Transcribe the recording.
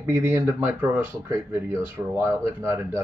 Be the end of my Pro WrestleCrate videos for a while, if not indefinitely.